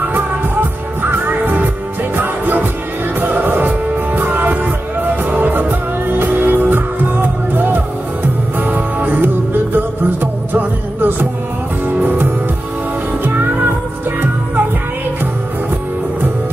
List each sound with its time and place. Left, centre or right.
0.0 s music: right